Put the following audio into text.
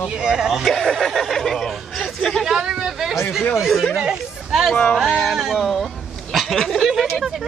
Yeah. Whoa. You gotta reverse How you feeling, Karina? That's Whoa, man, whoa.